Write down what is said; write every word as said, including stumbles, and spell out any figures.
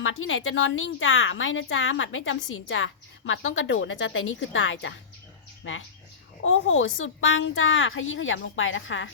หมัดที่ไหนจะนอนนิ่งจ้าไม่นะจ้าหมัดไม่จำศีลจ้าหมัดต้องกระโดดนะจ๊ะแต่นี่คือตายจ้ะ ไหม โอ้โห สุดปังจ้าขยี้ขยำลงไปนะคะ